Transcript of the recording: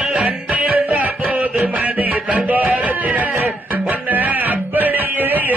அன்பிருந்தா போதுமடி தங்கோரத்தினமே, உன்னை அப்படியே.